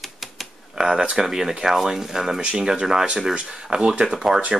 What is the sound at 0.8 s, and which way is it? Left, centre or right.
Speech, centre.